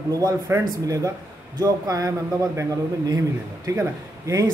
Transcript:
Global friends मिलेगा, जो आपका IIM Ahmedabad Bangalore में नहीं मिलेगा, ठीक है ना। यहीं।